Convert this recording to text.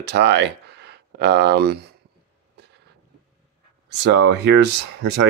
Tie. So here's how